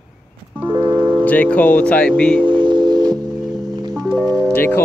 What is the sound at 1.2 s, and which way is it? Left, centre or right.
Speech, left.